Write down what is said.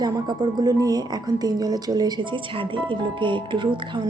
জামা কাপড়গুলো নিয়ে এখন তিনজনে চলে এসেছি ছাদে, এগুলোকে একটু রোদ খাওয়ানো।